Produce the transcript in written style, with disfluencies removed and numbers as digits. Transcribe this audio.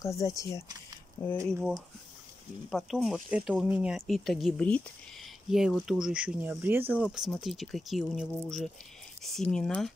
Показать я его потом. Вот это у меня ито-гибрид. Я его тоже еще не обрезала. Посмотрите, какие у него уже семена.